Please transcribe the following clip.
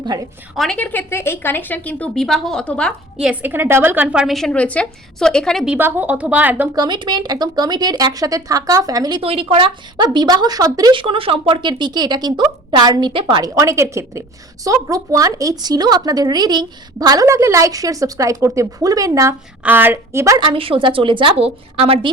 পারে। অনেকের ক্ষেত্রে এই কানেকশন কিন্তু বিবাহ অথবা, ইয়েস, এখানে ডাবল কনফার্মেশন রয়েছে। সো এখানে বিবাহ অথবা একদম কমিটমেন্ট, একদম কমিটেড, একসাথে থাকা, ফ্যামিলি তৈরি করা বা বিবাহ সদৃশ কোনো সম্পর্কের দিকে এটা কিন্তু টার্ন নিতে পারে অনেকের ক্ষেত্রে। সো গ্রুপ 1, এই ছিল আপনাদের রিডিং। ভালো লাগলে like, share, subscribe করতে ভুলবেন না। আর এবার আমি সোজা চলে যাব আমার।